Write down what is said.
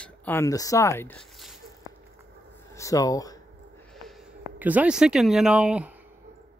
On the side. So, because I was thinking, you know,